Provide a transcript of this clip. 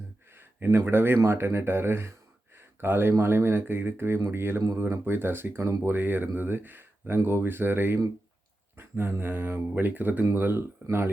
என்னை விடவே மாட்டேன்னுட்டார். காலை மாலையும் எனக்கு இருக்கவே முடியலை, முருகனை போய் தரிசிக்கணும் போலேயே இருந்தது. அதான் கோபி சாரையும் நான் வலிக்கிறதுக்கு முதல் நாள்.